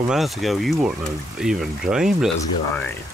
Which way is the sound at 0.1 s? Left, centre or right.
Centre.